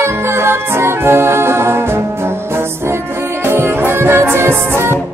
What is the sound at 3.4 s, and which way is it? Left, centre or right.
Music, right.